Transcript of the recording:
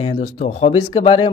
हैं। दोस्तों हॉबीज़ के बारे में।